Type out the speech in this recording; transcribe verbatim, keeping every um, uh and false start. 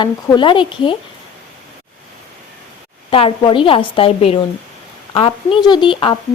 খোলা রেখে তারপরই রাস্তায় বেরোন। আপনি যদি।